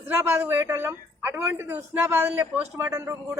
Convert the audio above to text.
హుస్నాబాద్ పోయేటోళ్ళం. అటువంటిది హుస్నాబాద్లోనే post mortem room కూడా.